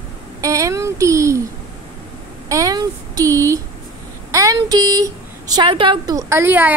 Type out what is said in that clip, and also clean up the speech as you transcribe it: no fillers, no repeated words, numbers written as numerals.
Empty, empty, empty. Shout out to Ali.